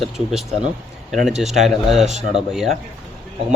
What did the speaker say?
చూపిస్తాను. ఇరానీ చాయ్ స్టైల్ ఎలా చేస్తున్నాడో భయ్య. ఒక.